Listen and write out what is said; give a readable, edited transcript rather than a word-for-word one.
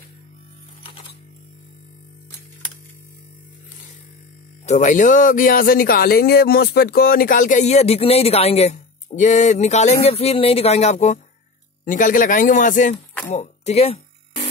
तो भाई लोग यहाँ से निकालेंगे मॉसफेट को, निकाल के ये नहीं दिखाएंगे, ये निकालेंगे फिर नहीं दिखाएंगे आपको, निकाल के लगाएंगे वहां से, ठीक है।